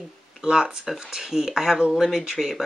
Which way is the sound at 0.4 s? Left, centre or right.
Centre.